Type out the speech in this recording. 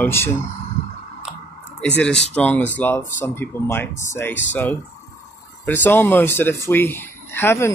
Emotion. Is it as strong as love? Some people might say so. But it's almost that if we haven't